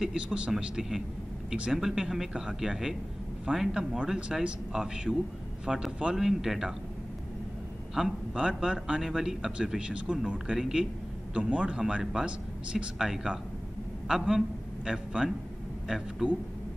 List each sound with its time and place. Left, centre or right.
0.0 s speech: centre
7.9 s speech: centre
12.0 s speech: centre